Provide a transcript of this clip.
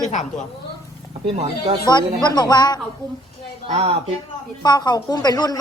ไปสามตัว พี่หมอนก็ซื้อนะครับ เพิ่นบอกว่า พี่ เฝ้าเขากุ้มไปรุ่น